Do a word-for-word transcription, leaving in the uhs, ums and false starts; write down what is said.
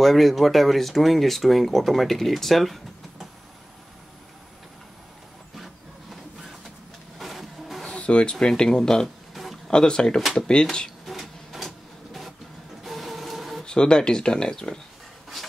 Every whatever is doing, it's doing automatically itself. So it's printing on the other side of the page. So that is done as well.